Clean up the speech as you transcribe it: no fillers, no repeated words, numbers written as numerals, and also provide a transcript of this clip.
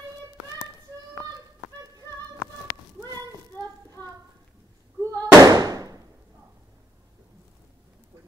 You better run for cover when the puck grows.